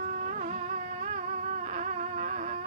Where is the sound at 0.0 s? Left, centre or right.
Right.